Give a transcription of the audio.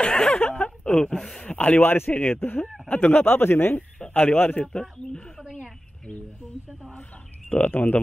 Ahli waris kayaknya itu. Atau nggak apa-apa sih, Neng. Ahli waris itu. Bungsu katanya. Iya. Bungsu atau apa? Tuh teman-teman.